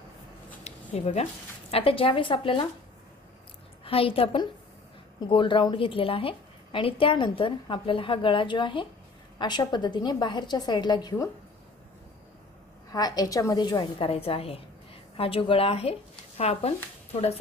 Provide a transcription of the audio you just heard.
हे बघा, आता ज्यावेळेस आपल्याला हा इथं आपण गोल राऊंड घेतलेला आहे आणि त्यानंतर आपल्याला हा गळा जो आहे अशा पद्धतीने बाहेरच्या साईडला घेऊन हा याच्यामध्ये जॉईन करायचा आहे. हा जो गळा आहे हा आपण थोडासा.